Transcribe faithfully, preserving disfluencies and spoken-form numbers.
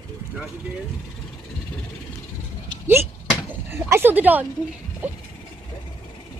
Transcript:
Yeet! I saw the dog.